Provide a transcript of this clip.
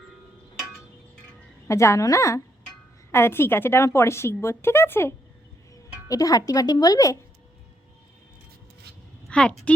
জানো না? আচ্ছা ঠিক আছে, এটা আমার পরে শিখবো, ঠিক আছে? একটু হাট্টিমাটিম বলবে? হাট্টি।